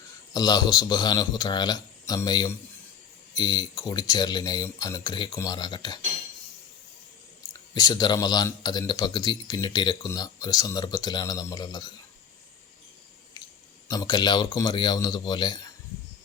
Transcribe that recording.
അള്ളാഹു സുബ്ഹാനഹു തആല നമ്മെയും ഈ കൂടിച്ചേരലിനെയും അനുഗ്രഹിക്കുമാറാകട്ടെ. വിശുദ്ധ റമദാൻ അതിന്റെ പകുതി പിന്നിട്ടിരിക്കുന്ന ഒരു സന്ദർഭത്തിലാണ് നമ്മളുള്ളത്. നമുക്കെല്ലാവർക്കും അറിയാവുന്നതുപോലെ.